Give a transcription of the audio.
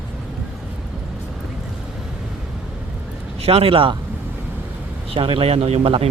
Shangri-La. Shangri-La yan, no? Yung malaking